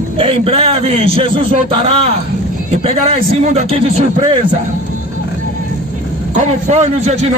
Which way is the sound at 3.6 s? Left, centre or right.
Right.